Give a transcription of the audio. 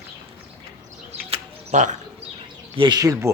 Bak. Yeşil bu.